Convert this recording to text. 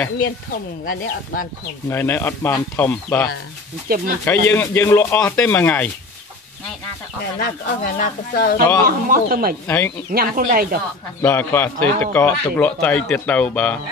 មានធំថ្ងៃនេះអត់បានធំ ថ្ងៃនេះអត់បានធំបាទ ចិញ្ចឹម ហើយយើងលក់អស់ទេមួយថ្ងៃ ថ្ងៃណាទៅអស់ ថ្ងៃណាក៏អស់ថ្ងៃណាក៏សល់ មកធ្វើម៉េច ហើយ ញ៉ាំខ្លួនឯងទៅ បាទខ្លះទេតកទុកលក់ចៃទៀតទៅបាទ។